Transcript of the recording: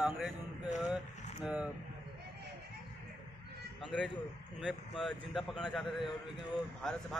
अंग्रेज उन्हें जिंदा पकड़ना चाहते थे और लेकिन वो भारत से भाग।